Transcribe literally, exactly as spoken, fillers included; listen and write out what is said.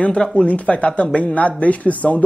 Entra, o link vai estar também na descrição do